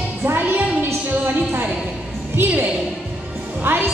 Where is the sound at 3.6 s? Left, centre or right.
Right.